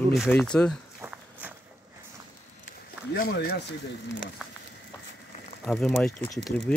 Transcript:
Mihăiță. Ia mă, ia să-i dai drumul asta. Avem aici tot ce trebuie.